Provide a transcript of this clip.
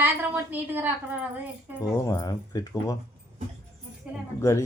సాయంత్రం ఒకటి నీట్గా రాకరా. పోమా, పెట్టుకోబో. గలి.